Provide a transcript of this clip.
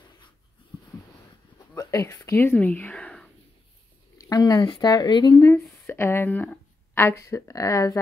Excuse me. I'm going to start reading this, and actually, as